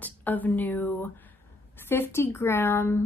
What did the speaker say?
Of new 50 gram